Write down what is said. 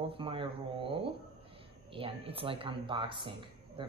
Of my roll, and it's like unboxing.